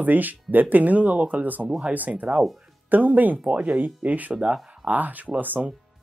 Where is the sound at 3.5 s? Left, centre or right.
Right.